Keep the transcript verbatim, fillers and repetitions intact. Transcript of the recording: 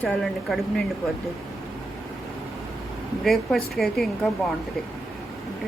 చాలండి, కడుపు నిండిపోద్ది. బ్రేక్ఫాస్ట్కి అయితే ఇంకా బాగుంటుంది.